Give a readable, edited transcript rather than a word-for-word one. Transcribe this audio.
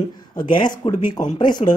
A gas could be compressed.